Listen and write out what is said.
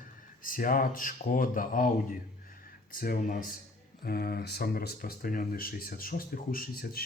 Seat, Шкода, Audi. Це у нас самый распространенный 66 ХУ.